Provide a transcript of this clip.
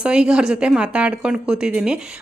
So ಈಗ ಅವ್ರ ಜೊತೆ ಮಾತಾಡ್ಕೊಂಡು ಕೂತಿದ್ದೀನಿ.